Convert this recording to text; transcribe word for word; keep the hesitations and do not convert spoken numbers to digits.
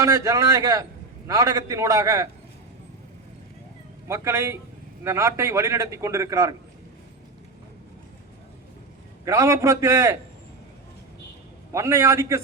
ஜனநாயக நாடகத்தினூடாக மக்களை, இந்த நாட்டை வழிநடத்தி கொண்டிருக்கிறார்கள். கிராமப்புறத்திலே பண்ணை ஆதிக்க.